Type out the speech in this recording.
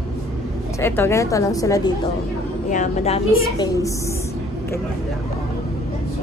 So, ito, ganito lang sila dito. Ayan, madaming space. Ganyan lang.